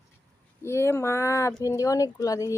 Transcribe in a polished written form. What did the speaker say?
এ মা, ভেন্ডি অনেকগুলা দেখি।